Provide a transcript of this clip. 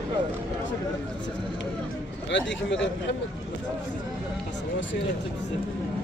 غادي كما قال محمد.